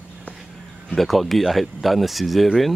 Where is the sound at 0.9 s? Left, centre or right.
Centre.